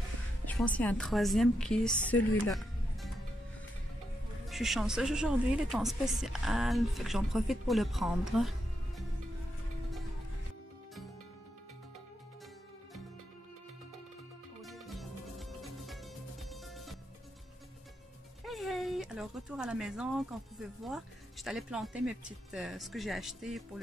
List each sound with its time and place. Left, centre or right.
0.5 s speech: centre
4.5 s speech: centre
14.6 s music: centre
16.4 s music: centre
18.4 s speech: centre